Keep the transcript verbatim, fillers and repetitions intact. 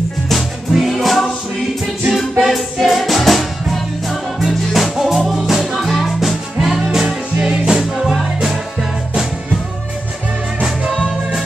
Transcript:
We all sleep in two bedsteads. Patches on my britches, holes in my hat. Haven't had a shave since my wife left that.